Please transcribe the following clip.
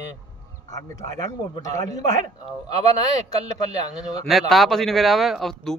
आगे तो आ जाएंगे, वो निकाल दिए बाहर। अब ना है, कल पल्ले आएंगे जो। नहीं, तापस ही नहीं करे आवे, अब धूप।